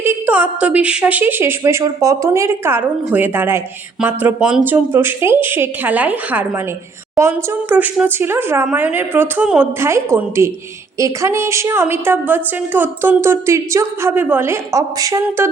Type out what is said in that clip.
অতিরিক্ত আত্মবিশ্বাসী শেষমেশ ওর পতনের কারণ হয়ে দাঁড়ায়। মাত্র পঞ্চম প্রশ্নেই সে খেলায় হার মানে। পঞ্চম প্রশ্ন ছিল রামায়ণের প্রথম অধ্যায় কোনটি? এখানে এসে অমিতাভ বচ্চনকে অত্যন্ত তির্যকভাবে বলে, অপশান তো।